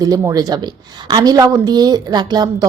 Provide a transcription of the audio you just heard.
দিলে মরে যাবে। আমি লবণ দিয়ে রাখলাম।